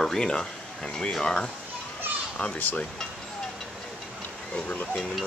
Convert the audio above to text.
Marina, and we are obviously overlooking the